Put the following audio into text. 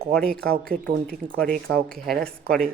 করে, কাউকে টন্টিং করে, কাউকে হ্যারাস করে।